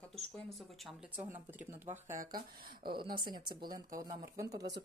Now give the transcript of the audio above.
Тушкуємо з овочам. Для цього нам потрібно два хека, одна синя цибулинка, одна морквинка, два зубчики.